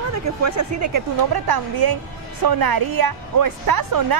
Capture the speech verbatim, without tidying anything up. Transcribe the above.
De que fuese así, de que tu nombre también sonaría o está sonando.